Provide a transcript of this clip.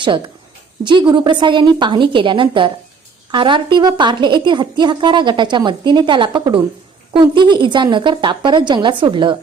जी गुरुप्रसाद यांनी पाहणी केल्यानंतर RRT व पार्ले येथील हत्ती हकारा गटाच्या मदतीने त्याला पकडून कोणतीही इजा न करता परत जंगलात सोडलं.